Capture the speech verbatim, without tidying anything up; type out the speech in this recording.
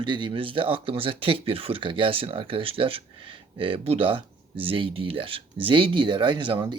Dediğimizde aklımıza tek bir fırka gelsin arkadaşlar. E, bu da Zeydiler. Zeydiler aynı zamanda